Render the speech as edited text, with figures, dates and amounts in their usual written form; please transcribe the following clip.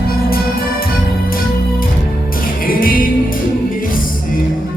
그리운.